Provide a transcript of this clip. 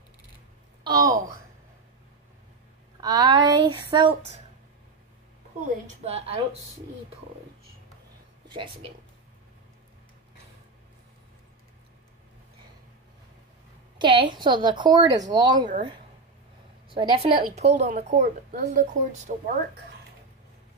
Oh, I felt pullage, but I don't see pullage. Let's try this again. Okay, so the cord is longer. So I definitely pulled on the cord, but does the cord still work?